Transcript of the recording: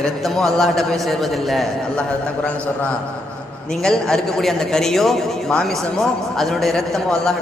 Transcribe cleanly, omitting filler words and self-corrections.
ரத்தமோ அல்லாஹ்ட்ட போய் சேர்வதில்லை. அல்லாஹ் தான் குர்ஆன்ல சொல்றான், நீங்கள் அறுக்கக்கூடிய அந்த கறியோ மாமிசமோ அதனுடைய ரத்தமோ அல்லாஹ்.